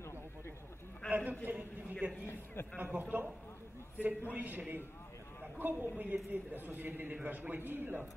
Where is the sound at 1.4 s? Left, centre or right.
Right.